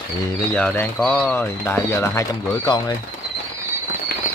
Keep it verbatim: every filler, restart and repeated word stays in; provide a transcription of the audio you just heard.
Thì bây giờ đang có hiện tại giờ là hai trăm rưỡi con đi.